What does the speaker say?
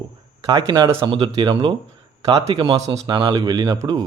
కాకినాడ సముద్ర తీరంలో కార్తీక మాసం స్నానాలకు వెళ్ళినప్పుడు.